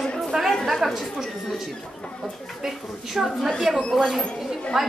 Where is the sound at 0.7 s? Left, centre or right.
Centre.